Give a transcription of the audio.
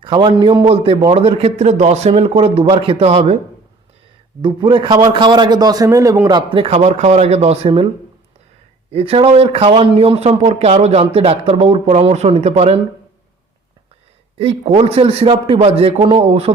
খাওয়ার নিয়ম বলতে বড়দের ক্ষেত্রে 10 ml করে দুবার খেতে হবে। দুপুরে খাবার খাওয়ার আগে 10 ml এবং রাত্রে খাবার খাওয়ার আগে 10 ml। এছাড়াও এর খাওয়ার নিয়ম সম্পর্কে আরও জানতে ডাক্তারবাবুর পরামর্শ নিতে পারেন। এই কোলসেল সিরাপটি বা যে কোনো ঔষধ।